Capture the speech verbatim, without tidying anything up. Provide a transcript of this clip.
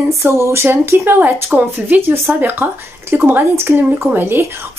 Solution. كيف ما وعدتكم في الفيديو السابقة قلت لكم غادي نتكلم لكم عليه.